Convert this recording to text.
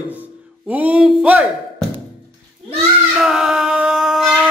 1, foi! Não!